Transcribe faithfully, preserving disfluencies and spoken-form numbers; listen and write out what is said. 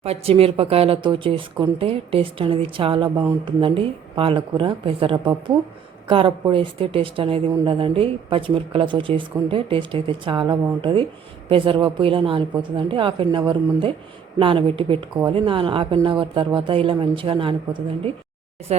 పచ్చిమిరపకాయలతో చేసుకుంటే టేస్ట్ అనేది చాలా బాగుంటుందండి. పాలకూర పెసరపప్పు కారపొడి వేస్తే టేస్ట్ అనేది ఉండదండి. పచ్చిమిరపకాయలతో చేసుకుంటే టేస్ట్ అయితే చాలా బాగుంటుంది. పెసరపప్పు ఇలా నానిపోతుందండి. Half an hour ముందే నానబెట్టి పెట్టుకోవాలి. నాన half an hour తర్వాత ఇలా మంచిగా నానిపోతుందండి. పెసర.